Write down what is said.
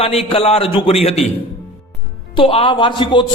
પોતાની કલા રજૂ કરી હતી. તો આ વાર્ષિકોત્સવ.